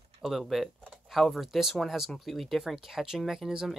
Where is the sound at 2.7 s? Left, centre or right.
Centre.